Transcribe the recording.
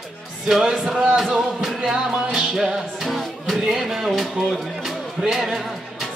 Все и сразу прямо сейчас. Время уходит, время.